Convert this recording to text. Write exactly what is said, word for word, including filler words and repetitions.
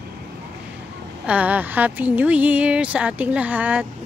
Uh, Happy New Year sa ating lahat.